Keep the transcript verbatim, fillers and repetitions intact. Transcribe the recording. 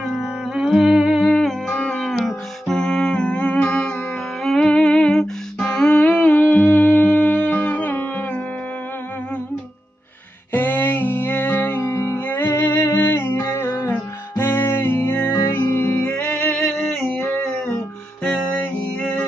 Hey, yeah, yeah, yeah, hey, yeah, yeah, hey, yeah.